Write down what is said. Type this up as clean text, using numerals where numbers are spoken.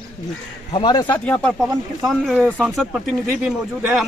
हमारे साथ यहाँ पर पवन किसान सांसद प्रतिनिधि भी मौजूद है।